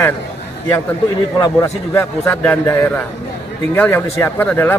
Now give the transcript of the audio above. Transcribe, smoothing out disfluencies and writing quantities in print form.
Yang tentu ini kolaborasi juga pusat dan daerah. Tinggal yang disiapkan adalah